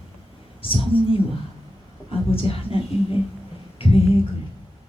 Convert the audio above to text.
섭리와 아버지 하나님의 계획을.